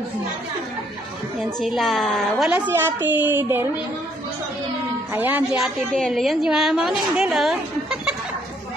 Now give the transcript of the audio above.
Yan sila. Wala si Ate Del. Ayan, si Ate Del. Ayan si Mama ng Del, oh.